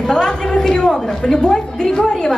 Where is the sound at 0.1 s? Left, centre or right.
Left.